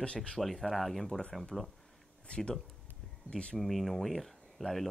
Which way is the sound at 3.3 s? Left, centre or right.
Centre.